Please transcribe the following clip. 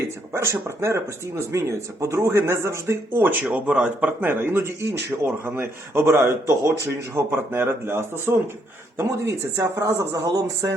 По-перше, партнери постійно змінюються. По-друге, не завжди очі обирають партнера, іноді інші органи обирають того чи іншого партнера для стосунків. Тому дивіться, ця фраза взагалом сенс.